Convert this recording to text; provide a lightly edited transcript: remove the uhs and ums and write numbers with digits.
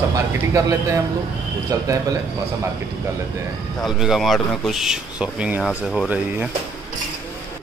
Marketing कर लेते हैं हम लोग, तो चलते हैं पहले थोड़ा सा मार्केटिंग कर लेते हैं। विशाल मेगा मार्ट में कुछ शॉपिंग यहाँ से हो रही है।